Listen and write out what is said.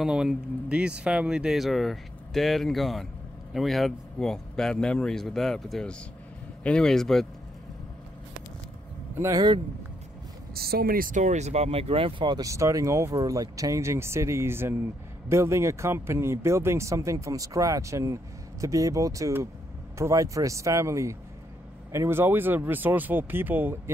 Don't know when these family days are dead and gone. And we had, well, bad memories with that, but there's, anyways, but, and I heard so many stories about my grandfather starting over, like changing cities and building a company, building something from scratch, and to be able to provide for his family. And he was always a resourceful people.